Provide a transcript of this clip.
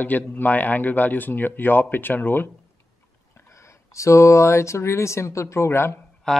Get my angle values in yaw, pitch and roll. So it's a really simple program.